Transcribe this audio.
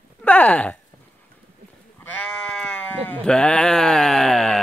Bäh. Bäh.